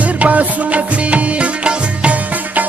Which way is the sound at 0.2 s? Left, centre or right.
Right.